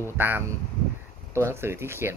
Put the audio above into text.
ตาม ตัวหนังสือที่เขียน